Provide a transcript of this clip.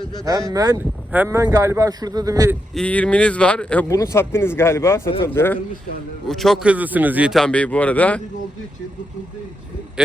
Hemen hemen galiba şurada da bir i20'niz var. Bunu sattınız galiba. Satıldı. Satılmış yani. Çok hızlısınız Yiğitan Bey bu arada. Olduğu için, tutulduğu için.